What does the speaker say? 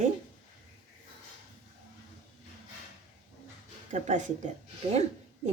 Capacitor. Okay.